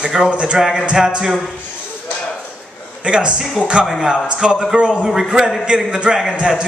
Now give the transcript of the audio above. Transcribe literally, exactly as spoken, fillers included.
The Girl with the Dragon Tattoo. They got a sequel coming out. It's called The Girl Who Regretted Getting the Dragon Tattoo.